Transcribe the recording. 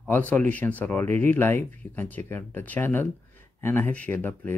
All solutions are already live. You can check out the channel, and I have shared the playlist.